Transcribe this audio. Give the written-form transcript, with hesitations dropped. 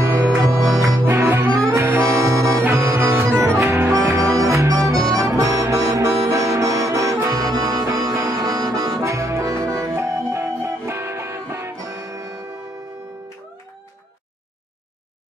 (no speech)